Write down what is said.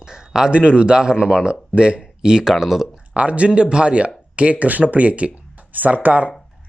അതിനൊരു ഉദാഹരണമാണ് ദേ ഈ കാണുന്നത്. അർജുന്റെ ഭാര്യ കെ കൃഷ്ണപ്രിയയ്ക്ക് സർക്കാർ